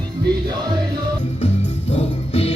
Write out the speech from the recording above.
বিজয়। মুক্তি।